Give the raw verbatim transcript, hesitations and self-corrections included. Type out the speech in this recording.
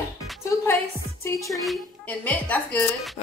Toothpaste, tea tree, and mint. That's good.